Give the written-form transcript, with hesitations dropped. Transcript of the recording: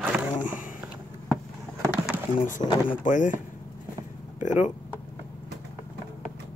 Uno solo no puede, pero.